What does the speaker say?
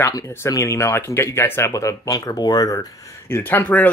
Send me an email. I can get you guys set up with a bunker board or either temporarily.